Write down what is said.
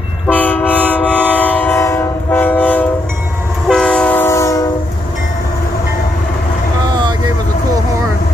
Oh, I gave us a cool horn.